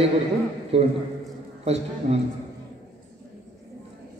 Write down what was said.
గుర్తు చూడండి ఫస్ట్.